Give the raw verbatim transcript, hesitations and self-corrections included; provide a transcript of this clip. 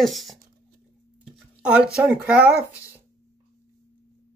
Arts and Crafts.